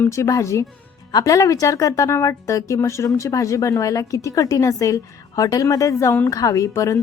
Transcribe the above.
भाजी. आपल्याला विचार करताना वाटतं की मशरूमची भाजी बनवायला किती कठीण असेल, हॉटेलमध्येच जाऊन खावी, परंतु.